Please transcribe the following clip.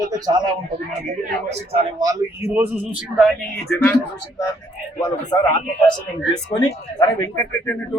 అయితే చాలా ఉంటది. మనం ఎందుకు విమర్శించాలి? వాళ్ళు ఈ రోజు చూసిన దాన్ని, ఈ జనాన్ని చూసిన దాన్ని వాళ్ళు ఒకసారి ఆత్మపరిశీలన చేసుకొని, అరే వెంకటరెడ్డి అనేటోడు.